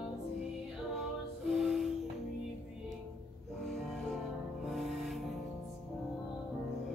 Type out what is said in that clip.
The hours are creeping.